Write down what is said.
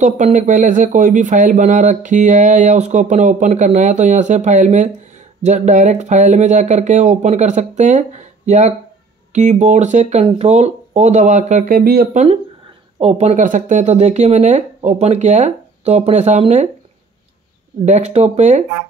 तो अपन ने पहले से कोई भी फाइल बना रखी है या उसको अपन ओपन करना है तो यहाँ से फाइल में डायरेक्ट फाइल में जा कर के ओपन कर सकते हैं, या कीबोर्ड से कंट्रोल ओ दबा करके भी अपन ओपन कर सकते हैं। तो देखिए मैंने ओपन किया है तो अपने सामने डेस्कटॉप पे।